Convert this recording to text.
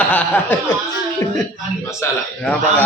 Masala. ஆமாங்க.